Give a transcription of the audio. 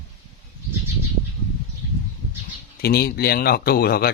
ทีนี้เลี้ยงนอกตู้เราก็